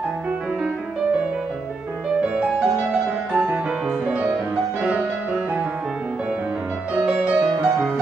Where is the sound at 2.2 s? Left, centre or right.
Centre.